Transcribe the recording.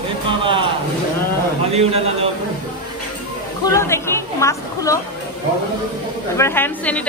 খুলো দেখি, মাস্ক খুলো। এবার হ্যান্ড।